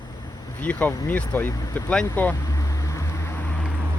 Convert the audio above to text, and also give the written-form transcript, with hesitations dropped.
В'їхав в місто і тепленько.